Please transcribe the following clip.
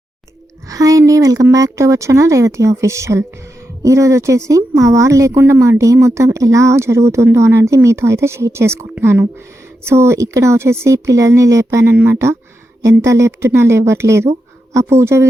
Hi అండి, welcome back to our channel Revathi official. ఈరోజు వచ్చేసి మా వారు లేకుండా మా డే మొత్తం ఎలా జరుగుతుందో అనేది మీతో అయితే షేర్ చేసుకుంటున్నాను. సో ఇక్కడ వచ్చేసి పిల్లల్ని లేపానమాట. ఎంత లేపుతున్నా లేవట్లేదు. ఆ పూజ.